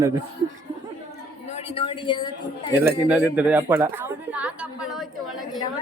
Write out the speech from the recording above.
ನೋಡಿ ನೋಡಿ, ಎಲ್ಲ ತಿಂತಾ. ಎಲ್ಲ ತಿನ್ನೋದಿದ್ರೆ ಹಪ್ಪಳ. ಅವನು ನಾಲ್ಕು ಹಪ್ಪಳ ಹೋಯ್ತು ಒಳಗೆ.